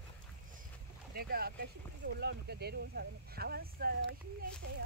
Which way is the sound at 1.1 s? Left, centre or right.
Right.